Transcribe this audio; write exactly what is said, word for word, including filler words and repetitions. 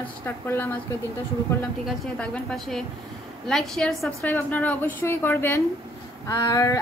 Start করলাম, আজকের দিনটা শুরু করলাম, ঠিক আছে? থাকবেন পাশে, like share subscribe আপনারা অবশ্যই করবেন। আর।